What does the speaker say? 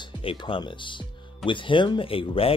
A promise. With him, a